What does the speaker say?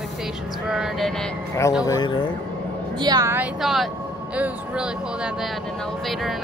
Expectations for it, and it elevator. Yeah, I thought it was really cool that they had an elevator, and